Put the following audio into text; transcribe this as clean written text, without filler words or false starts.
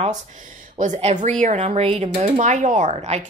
house was every year, and I'm ready to mow my yard. I